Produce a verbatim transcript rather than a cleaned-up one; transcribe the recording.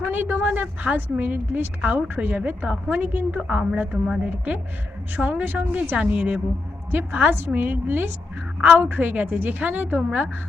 যখনই তোমাদের first merit list out হয়ে যাবে, তখনই কিন্তু আমরা তোমাদেরকে সঙ্গে সঙ্গে জানিয়ে দেব যে first merit list out হয়ে গেছে, যেখানে তোমরা।